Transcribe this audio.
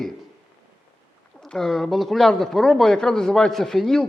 Молекулярна хвороба, яка називається.